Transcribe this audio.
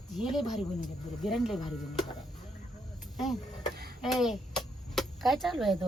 हे लय भारी बनवतात बरं, बिर्याणी लय भारी बनवतात. ए, काय चालू आहे तो?